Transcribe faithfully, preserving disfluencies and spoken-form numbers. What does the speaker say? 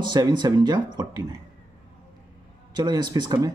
Seven seven जा forty nine. चलो यहाँ स्पेस कम है।